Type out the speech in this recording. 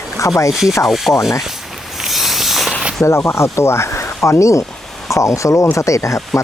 เข้าไปที่เสาก่อนนะ แล้วเราก็เอาตัว awning ของ Solo Homestead นะครับมา